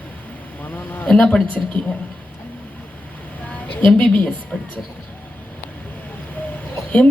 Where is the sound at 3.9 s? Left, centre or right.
Left.